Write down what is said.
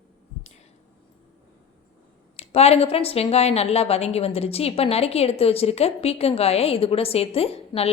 பாருங்கள் ஃப்ரெண்ட்ஸ், வெங்காயம் நல்லா வதங்கி வந்துருச்சு. இப்போ நறுக்கி எடுத்து வச்சுருக்க பீக்கங்காயை இது கூட சேர்த்து நல்லா